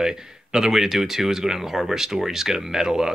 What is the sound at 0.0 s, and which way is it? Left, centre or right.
Speech, right.